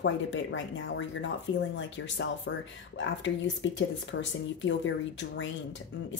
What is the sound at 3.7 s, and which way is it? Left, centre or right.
Speech, left.